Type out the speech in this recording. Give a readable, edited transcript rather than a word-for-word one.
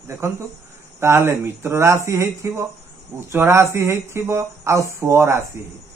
ଦେଖନ୍ତୁ, ତାହେଲେ ମିତ୍ର ରାଶି ହେଇଥିବ, ଉଚ୍ଚ ରାଶି ହେଇଥିବ ଆଉ ସ୍ୱରାଶି ହେଇଥିବ।